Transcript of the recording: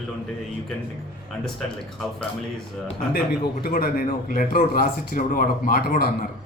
ఉంటే you can understand like how family is. అంటే మీకు ఒకటి కూడా, నేను ఒక లెటర్ ఒకటి రాసి ఇచ్చినప్పుడు వాడు ఒక మాట కూడా అన్నారు.